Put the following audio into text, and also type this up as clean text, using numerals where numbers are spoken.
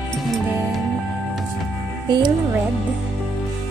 And then, pale red.